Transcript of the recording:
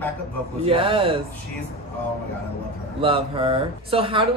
Backup vocals. Yes. She's, oh my God, I love her. Love her. So how do